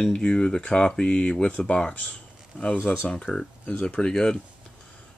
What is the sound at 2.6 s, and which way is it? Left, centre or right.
Speech, left.